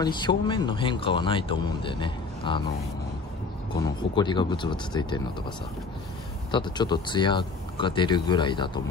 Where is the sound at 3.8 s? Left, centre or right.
Centre.